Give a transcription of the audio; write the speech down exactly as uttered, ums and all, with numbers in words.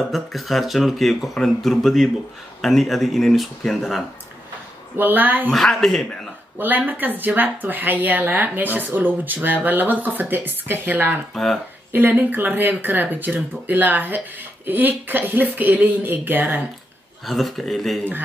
Dadka qaar channelkeyga ku xiran durbadiibo ani adig inayn isku keen daraan. Wallaahi. Maxaa dhehee macnaa? Wallaahi markaas jawaabta waxaa yaalaa meeshaas oo loogu jawaaba labada qof hadday iska helaan, Ah. ilaa ninka la reebi karaaba jirinbo, ilaa ika hilifka ay leeyihin ay gaaraan. Hadafka ay leeyihiin.